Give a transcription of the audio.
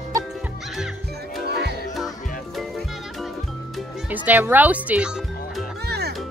Is that roasted?